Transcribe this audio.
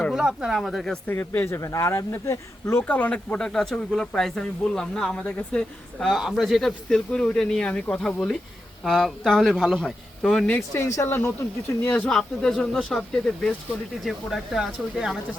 এগুলো আপনারা আমাদের কাছ থেকে পেয়ে যাবেন। আর এমনিতে লোকাল অনেক প্রোডাক্ট আছে, ওইগুলোর প্রাইস আমি বললাম না। আমাদের কাছে আমরা যেটা সেল করি ওইটা নিয়ে আমি কথা বলি, তাহলে ভালো হয়। তো নেক্সট ইনশাল্লাহ নতুন কিছু নিয়ে আসবো আপনাদের জন্য। সবচেয়ে বেস্ট কোয়ালিটি যে প্রোডাক্টটা আছে ওইটাই আনার চেষ্টা।